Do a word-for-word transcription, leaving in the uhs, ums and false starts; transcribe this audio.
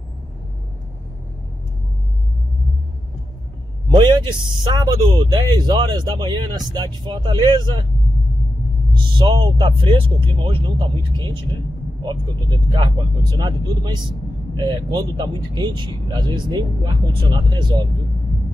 Manhã de sábado, dez horas da manhã na cidade de Fortaleza. Sol tá fresco, o clima hoje não tá muito quente, né? Óbvio que eu tô dentro do carro com ar-condicionado e tudo, mas é, quando tá muito quente, às vezes nem o ar-condicionado resolve, viu?